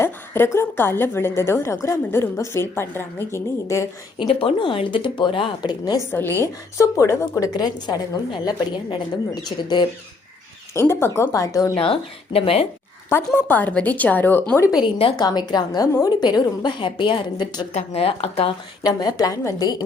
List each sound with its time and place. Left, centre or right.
0.0 s a woman's voice: left
4.2 s speech: left
6.0 s a woman's voice: left
6.4 s a woman's voice: left
10.8 s a woman's voice: left
11.3 s a woman's voice: left
12.3 s speech: left
13.1 s a woman's voice: left
14.8 s a woman's voice: left
18.8 s a woman's voice: left